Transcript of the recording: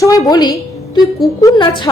সময় বলি, তুই কুকুর না।